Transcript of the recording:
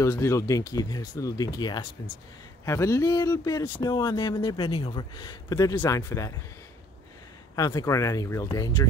Those little dinky aspens have a little bit of snow on them and they're bending over, but they're designed for that. I don't think we're in any real danger.